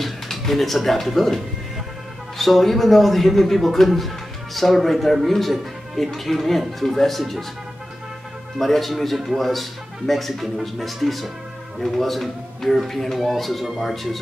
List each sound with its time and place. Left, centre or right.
0.0 s speech: centre
8.5 s speech: centre